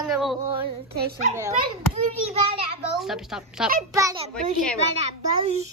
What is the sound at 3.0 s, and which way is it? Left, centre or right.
Speech, centre.